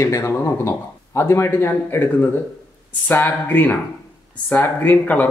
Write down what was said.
ചെയ്യേണ്ടതെന്നുള്ളത് നമുക്ക് നോക്കാം. ആദ്യമായിട്ട് ഞാൻ എടുക്കുന്നത് സാപ്പ് ഗ്രീൻ ആണ്. Sap green colour.